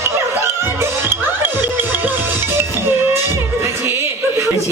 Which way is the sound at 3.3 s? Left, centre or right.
Right.